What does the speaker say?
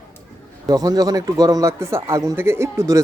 যখন যখন একটু গরম লাগতেছে আগুন থেকে একটু দূরে।